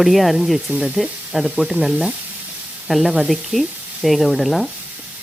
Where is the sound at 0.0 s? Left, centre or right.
Centre.